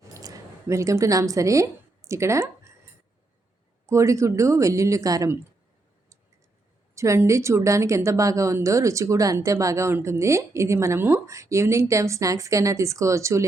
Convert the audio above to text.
Welcome to Namsari. ఇక్కడ కోడిగుడ్డు వెల్లుల్లి కారం చూడండి, చూడ్డానికి ఎంత బాగా ఉందో రుచి కూడా అంతే బాగా ఉంటుంది. ఇది మనము ఈవినింగ్ టైం స్నాక్స్కైనా తీసుకోవచ్చు.